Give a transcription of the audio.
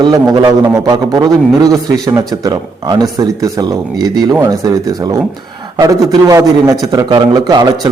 முதலாவது நம்ம பார்க்க போறது மிருகசீரிஷ நட்சத்திரம். அனுசரித்து செல்லவும், எதிலும் அனுசரித்து செல்லவும். அடுத்து திருவாதிரை நட்சத்திரக்காரங்களுக்கு அலைச்சல்.